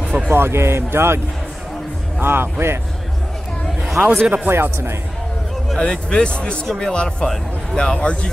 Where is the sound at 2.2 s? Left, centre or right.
Right.